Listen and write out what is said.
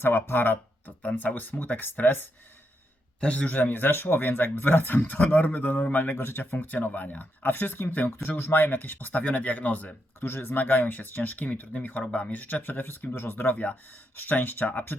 Cała para, ten cały smutek, stres też już ze mnie zeszło, więc jakby wracam do normy, do normalnego życia, funkcjonowania. A wszystkim tym, którzy już mają jakieś postawione diagnozy, którzy zmagają się z ciężkimi, trudnymi chorobami, życzę przede wszystkim dużo zdrowia, szczęścia, a przede